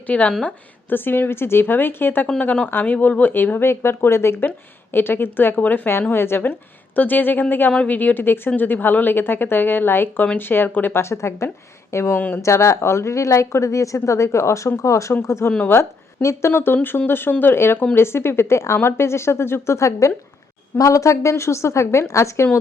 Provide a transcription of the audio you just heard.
একটি রান্না। তো সিমের বিচি যেভাবেই খেয়ে থাকুন না কেন, আমি বলবো এইভাবে একবার করে দেখবেন, এটা কিন্তু একেবারে ফ্যান হয়ে যাবেন। তো যে যেখান থেকে আমার ভিডিওটি দেখছেন, যদি ভালো লেগে থাকে তাহলে like, comment, share করে পাশে থাকবেন এবং যারা অলরেডি লাইক করে দিয়েছেন তাদেরকে অসংখ্য অসংখ্য ধন্যবাদ। নিত্য নতুন সুন্দর সুন্দর এরকম রেসিপি পেতে আমার পেজের সাথে যুক্ত থাকবেন। ভালো থাকবেন, সুস্থ থাকবেন। আজকের মতো।